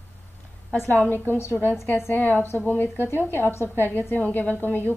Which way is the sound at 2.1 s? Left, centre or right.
Left.